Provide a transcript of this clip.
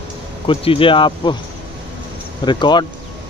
कुछ चीज़ें आप रिकॉर्ड।